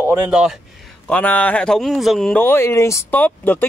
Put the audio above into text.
Lên rồi. Còn hệ thống dừng đỗ idling stop được tích.